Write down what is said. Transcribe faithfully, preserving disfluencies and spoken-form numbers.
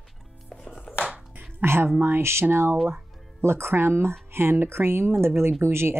I have my Chanel La Creme hand cream, the really bougie.